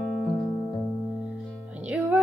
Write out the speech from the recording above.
When you were